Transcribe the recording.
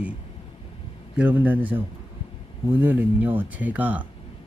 여러분들 안녕하세요. 오늘은요, 제가